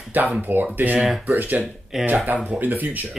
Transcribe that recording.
Davenport, dishy British gent Jack Davenport in the future.